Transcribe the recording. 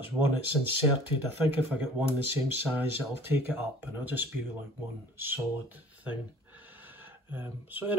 One it's inserted. I think if I get one the same size, it'll take it up and it'll just be like one solid thing. So.